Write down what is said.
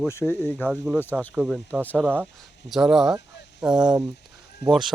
অবশ্যই এই ঘাসগুলো চাষ করবেন। তাছাড়া যারা বর্ষা।